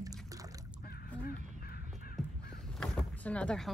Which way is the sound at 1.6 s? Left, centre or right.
Left.